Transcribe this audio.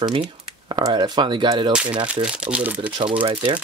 For me. Alright, I finally got it open after a little bit of trouble right there.